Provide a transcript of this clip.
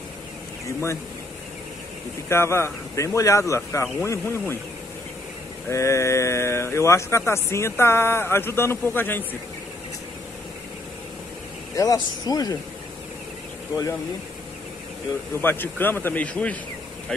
E, mãe, e ficava bem molhado lá, ficava ruim, ruim, ruim. Eu acho que a tacinha tá ajudando um pouco a gente. Ela suja. Tô olhando ali. Eu bati cama, tá meio suja. Aí